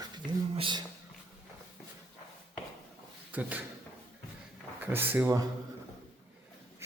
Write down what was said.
Піднімемось. Тут красиво.